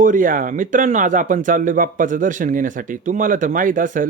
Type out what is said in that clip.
मोरया. मित्रांनो, आज आपण चाललोय बाप्पाचं दर्शन घेण्यासाठी. तुम्हाला तर माहीत असेल.